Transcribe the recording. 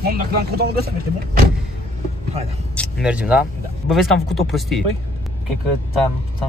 Mamă, dacă l-am căutat, nu găsem, ești bun? Hai, da. Mergem, da? Da. Bă, vezi că am făcut o prostie. Păi? Cred că ți-am